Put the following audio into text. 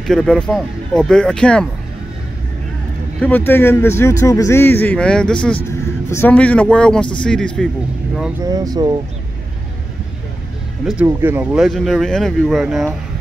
Get a better phone or a camera. People thinking this YouTube is easy, man. This is, for some reason, the world wants to see these people. You know what I'm saying? So, and this dude getting a legendary interview right now.